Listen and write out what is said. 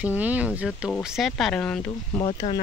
Eu tô separando, botando.